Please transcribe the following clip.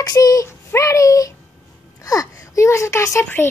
Foxy, Freddy! Huh, we must have got separated.